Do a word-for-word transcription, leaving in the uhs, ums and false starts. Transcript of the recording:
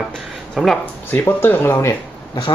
สำหรับสีโปสเตอร์ของเราเนี่ยนะครับ